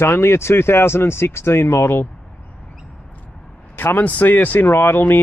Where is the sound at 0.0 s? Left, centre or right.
Left.